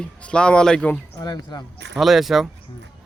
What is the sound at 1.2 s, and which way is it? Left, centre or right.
Speech, left.